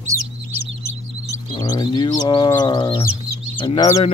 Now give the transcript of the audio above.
And you are another